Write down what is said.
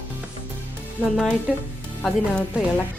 നന്നായിട്ട് അതിനകത്ത് ഇളക്കി.